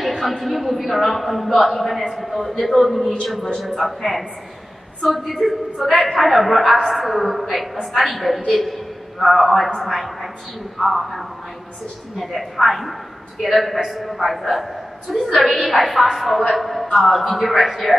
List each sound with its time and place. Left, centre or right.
0.4 s a woman's voice: centre